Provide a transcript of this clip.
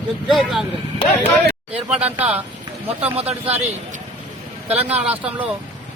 జై కాంగ్రెస్. ఏర్పడ్డాక మొట్టమొదటిసారి తెలంగాణ రాష్ట్రంలో.